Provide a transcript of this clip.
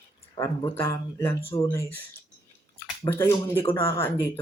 Rambutan, lansones. Basta yung hindi ko nakakain dito.